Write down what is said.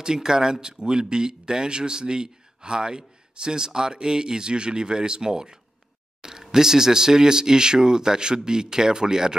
Current will be dangerously high since RA is usually very small. This is a serious issue that should be carefully addressed.